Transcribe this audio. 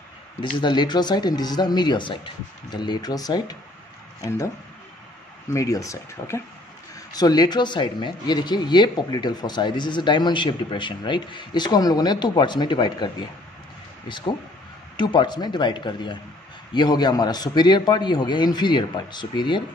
This is the lateral side and this is the medial side, the lateral side and the medial side. Okay, so lateral side में ये देखिए, ये popliteal fossa है, this is a diamond shape depression, right. इसको हम लोगों ने two parts में डिवाइड कर दिया, इसको टू पार्ट्स में डिवाइड कर दिया है। ये हो गया हमारा सुपीरियर पार्ट, ये हो गया inferior part, superior.